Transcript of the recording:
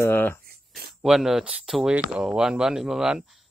1 or 2 week or 1 month, 1 month.